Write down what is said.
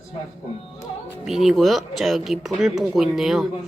미니고요. 자, 여기 불을 뿜고 있네요.